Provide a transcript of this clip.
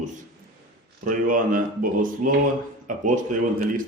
Про Іоанна Богослова, апостола Євангеліста.